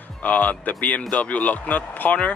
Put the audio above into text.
The BMW lug nut partner.